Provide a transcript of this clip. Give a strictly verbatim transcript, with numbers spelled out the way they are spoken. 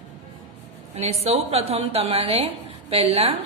અને સૌ પ્રથમ તમારે પહેલા.